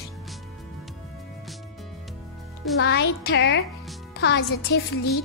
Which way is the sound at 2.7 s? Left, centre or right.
Left.